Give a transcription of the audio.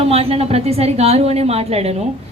మాట్లాడిన ప్రతిసారి గారు అనే మాట్లాడాను.